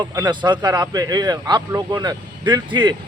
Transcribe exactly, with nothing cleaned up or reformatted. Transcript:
અને સહકાર આપે એ આપ લોકોને દિલથી.